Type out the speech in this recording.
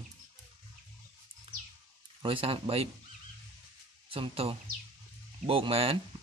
133 សុំទោសបូកម៉ាន?